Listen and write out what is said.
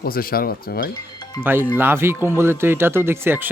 পঁচিশ সার বাচ্চা ভাই। ভাই লাভি কম্বলে তো এটা তো দেখছি 100।